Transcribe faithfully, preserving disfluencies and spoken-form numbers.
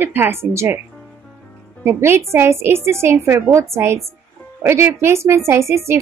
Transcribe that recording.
The passenger. The blade size is the same for both sides, or the replacement size is different.